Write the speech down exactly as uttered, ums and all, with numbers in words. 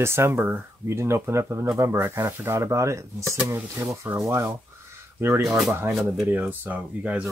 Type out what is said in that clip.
December. We didn't open up in November. I kind of forgot about it. It's been sitting at the table for a while. We already are behind on the videos, so you guys are.